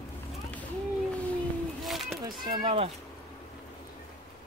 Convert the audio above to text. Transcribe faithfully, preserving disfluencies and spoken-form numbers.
Arkadaşlar.